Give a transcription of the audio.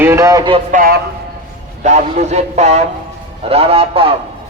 United pump, WZ pump, Rana pump.